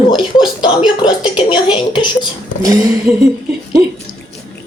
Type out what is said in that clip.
Ой, ось там якраз таке м'ягеньке щось.